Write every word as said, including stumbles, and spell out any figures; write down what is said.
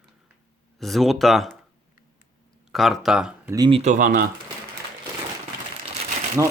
Złota karta limitowana. No.